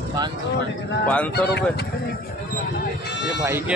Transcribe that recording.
500 रुपये। ये भाई के।